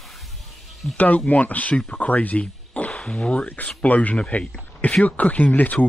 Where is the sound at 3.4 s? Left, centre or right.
Left.